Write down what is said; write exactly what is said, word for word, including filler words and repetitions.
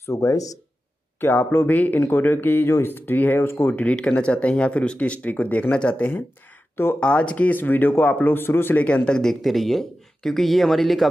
So guys, क्या आप लोग भी इनकोडर की जो हिस्ट्री है उसको डिलीट करना चाहते हैं या फिर उसकी हिस्ट्री को देखना चाहते हैं, तो आज की इस वीडियो को आप लोग शुरू से लेकर अंत तक देखते रहिए, क्योंकि ये हमारे लिए काफ़ी।